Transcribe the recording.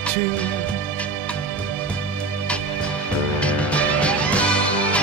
Too.